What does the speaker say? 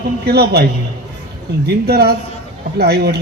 आपण केलं पाहिजे. पण दिन तर आज आपल्या आई वडिलांना.